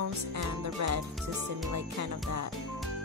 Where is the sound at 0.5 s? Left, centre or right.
Right.